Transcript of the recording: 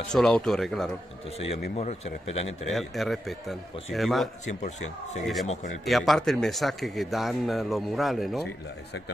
Solo autores, claro. Entonces ellos mismos se respetan entre ellos. Respetan. Positivo, Además, 100%. Seguiremos con el proyecto. Y aparte el mensaje que dan los murales, ¿no? Sí, exactamente.